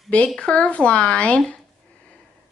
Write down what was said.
Big curved line.